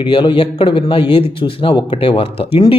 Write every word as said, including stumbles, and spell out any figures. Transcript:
మీడియాలో ఎక్కడ విన్నా ఏది చూసినా ఒక్కటే వార్త. ఇండియా.